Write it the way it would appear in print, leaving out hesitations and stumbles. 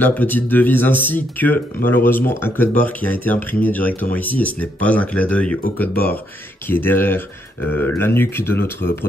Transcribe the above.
La petite devise ainsi que malheureusement un code barre qui a été imprimé directement ici, et ce n'est pas un clin d'œil au code barre qui est derrière la nuque de notre